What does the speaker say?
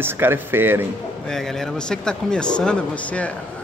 Esse cara é fera, hein? É, galera, você que está começando, você.